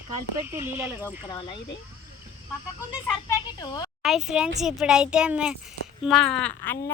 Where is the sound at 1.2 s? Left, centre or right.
Centre.